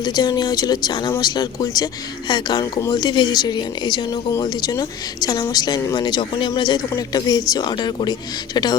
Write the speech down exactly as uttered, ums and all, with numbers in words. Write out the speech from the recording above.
জন্য নেওয়া হয়েছিল চানা মশলার কুলচে। হ্যাঁ, কারণ কোমলদি ভেজিটেরিয়ান, এই জন্য কোমলদির জন্য চানা মশলা, মানে যখনই আমরা যাই তখন একটা ভেজ অর্ডার করি, সেটা।